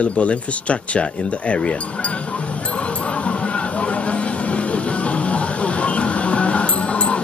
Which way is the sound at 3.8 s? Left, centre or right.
Left.